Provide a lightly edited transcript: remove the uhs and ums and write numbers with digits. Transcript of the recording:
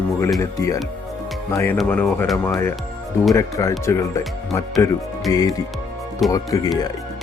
മുകളിലെത്തിയാൽ നയനമനോഹരമായ ദൂരക്കാഴ്ചകളുടെ മറ്റൊരു വേദി തുറക്കുകയായി.